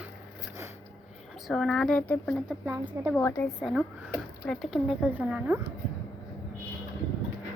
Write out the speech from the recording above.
So నాదైతే ఇప్పుడైతే ప్లాంట్స్కి అయితే వాటర్ వేసాను. ఇప్పుడైతే కిందకి వెళ్తున్నాను.